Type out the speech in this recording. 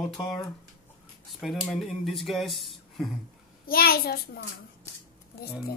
Thor, Spider-Man in disguise. Yeah, it's so small. This And